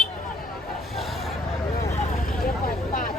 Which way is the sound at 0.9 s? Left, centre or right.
Centre.